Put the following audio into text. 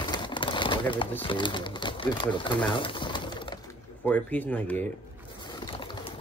Whatever this is, if it'll come out. 4-piece nugget.